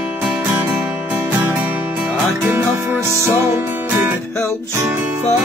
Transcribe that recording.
I can offer a song if it helps you find.